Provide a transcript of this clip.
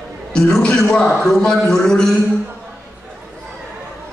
Ìlú kì í wà kí ó má ní olórí.